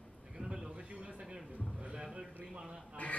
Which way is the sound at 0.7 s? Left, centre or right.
Right.